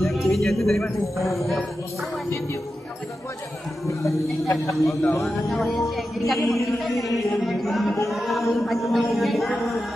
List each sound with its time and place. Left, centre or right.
0.0 s speech: centre
3.8 s speech: left
5.2 s speech: centre